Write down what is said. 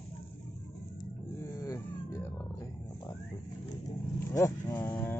Ya lo ngabatuk.